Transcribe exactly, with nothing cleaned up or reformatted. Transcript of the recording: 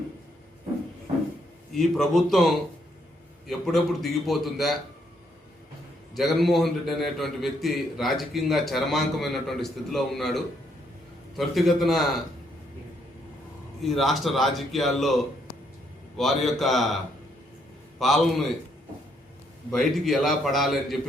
ఈ ప్రభుత్వం ఎప్పుడెప్పుడు దిగిపోతుందా, జగన్మోహన్ రెడ్డి అనేటువంటి వ్యక్తి రాజకీయంగా చరమాంకమైనటువంటి స్థితిలో ఉన్నాడు. త్వరితగతిన ఈ రాష్ట్ర రాజకీయాల్లో వారి యొక్క పాలనని బయటికి ఎలా పడాలి అని చెప్పి.